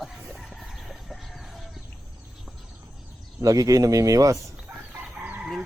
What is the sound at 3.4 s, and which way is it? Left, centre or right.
Speech, right.